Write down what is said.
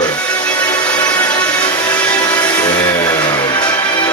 Damn.